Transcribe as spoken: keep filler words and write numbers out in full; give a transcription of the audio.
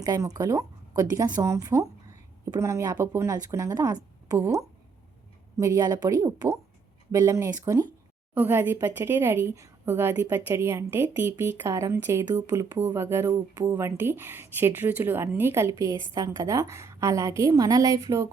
కాయ ముక్కలు, కొద్దిగా సోంపు, ఇప్పుడు మనం వేప పువ్వు నలుచుకున్నాం కదా ఆ పువ్వు, మిరియాల పొడి, ఉప్పు, బెల్లం వేసుకొని ఉగాది పచ్చడి రెడీ. ఉగాది పచ్చడి అంటే తీపి, కారం, చేదు, పులుపు, వగరు, ఉప్పు వంటి షడ్రుచులు అన్నీ కలిపి వేస్తాం కదా. అలాగే మన లైఫ్లో.